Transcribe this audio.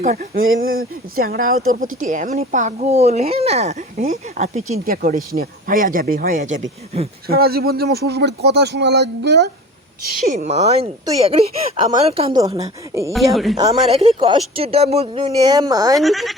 চ্যাংড়াও তোর প্রতি তুই এমনি পাগল, হ্যাঁ না? হ্যাঁ, আর তুই চিন্তা করিস না, হয়ে যাবে, হয়ে যাবে। সারা জীবন যে মোর শ্বশুর বাড়ির কথা শোনা লাগবে। ছি মান, তুই একলি আমার কান্দো না, ইয়া, আমার একলি কষ্টটা বুঝলু নে মান।